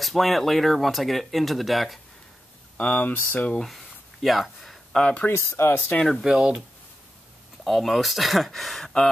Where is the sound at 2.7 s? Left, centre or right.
Left.